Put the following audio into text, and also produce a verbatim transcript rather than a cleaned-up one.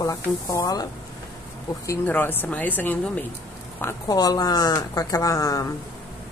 Colar com cola, porque engrossa mais ainda o meio. Com a cola, com aquela...